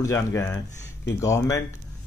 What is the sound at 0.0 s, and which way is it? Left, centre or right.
Speech, centre.